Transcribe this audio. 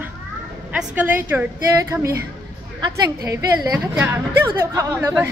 Escalator te khami a tleng thei vel leh khatiang ang deuh deuh kha awm lo va.